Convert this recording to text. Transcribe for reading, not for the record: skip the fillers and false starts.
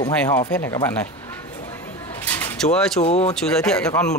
Cũng hay ho phết này các bạn này. Chú ơi, chú giới thiệu cho con một.